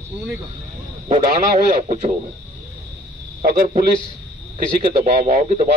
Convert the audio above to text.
बुढ़ाना हो या कुछ हो, अगर पुलिस किसी के दबाव में आओगी, दबाव।